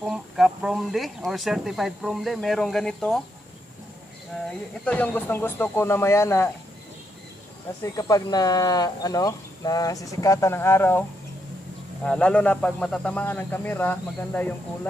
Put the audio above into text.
Ka-Promdi or certified Promdi, merong ganito. Ito yung gustong-gusto ko na mayana. Kasi kapag na sisikatan ng araw, lalo na pag matatamaan ng kamera, maganda yung kulay.